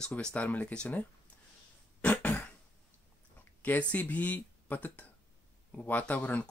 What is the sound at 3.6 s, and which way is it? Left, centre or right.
Speech, left.